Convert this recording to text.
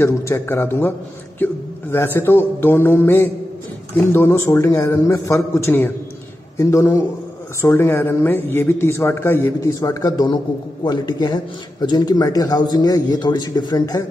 जरूर चेक करा दूंगा। कि वैसे तो दोनों में, इन दोनों सोल्डरिंग आयरन में फ़र्क कुछ नहीं है। इन दोनों सोल्डरिंग आयरन में ये भी 30 वाट का, ये भी 30 वाट का, दोनों क्वालिटी के हैं। और जो इनकी मेटल हाउसिंग है ये थोड़ी सी डिफरेंट है।